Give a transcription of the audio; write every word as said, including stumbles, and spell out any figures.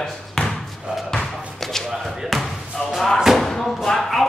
Uh, Got the right idea. Oh, ah, come back.